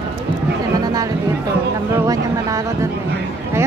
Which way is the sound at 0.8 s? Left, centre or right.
Centre.